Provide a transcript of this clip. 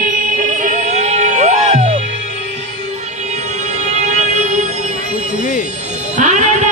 कुछ भी।